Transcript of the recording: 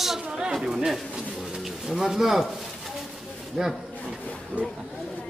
Matlab.